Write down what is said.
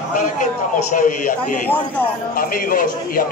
¿Para qué estamos hoy aquí, amigos y amigas?